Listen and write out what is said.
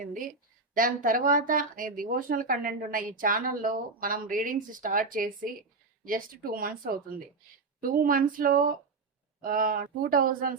దాని తర్వాత devotional content ఉన్న ఈ ఛానల్లో మనం రీడింగ్స్ స్టార్ట్ చేసి జస్ట్ 2 మంత్స్ అవుతుంది. 2 మంత్స్లో 2000.